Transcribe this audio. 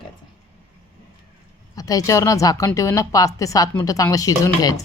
आता याच्यावर ना झाकण ठेवून ना 5 ते 7 मिनटं चांगलं शिजवून घ्यायचं.